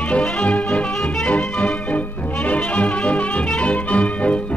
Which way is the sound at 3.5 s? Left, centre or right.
Left.